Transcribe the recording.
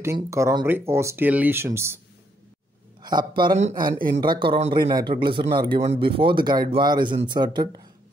Coronary ostial lesions. Heparin and intracoronary nitroglycerin are given before the guide wire is inserted.